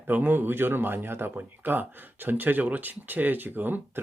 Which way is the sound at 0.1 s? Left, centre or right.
Right.